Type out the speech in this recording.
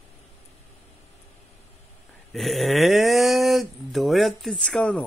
どうやって使うの？